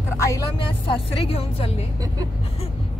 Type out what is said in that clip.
तर आईला मी आज सासरी घेऊन चालले.